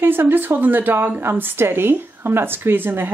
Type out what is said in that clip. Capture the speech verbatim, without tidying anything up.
Okay, so I'm just holding the dog um, steady. I'm not squeezing the head.